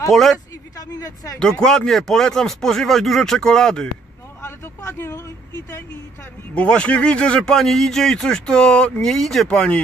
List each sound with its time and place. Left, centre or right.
0.1 s a man's voice: centre
0.7 s speech: left
1.4 s speech: centre
4.4 s vehicle: left
6.5 s speech: centre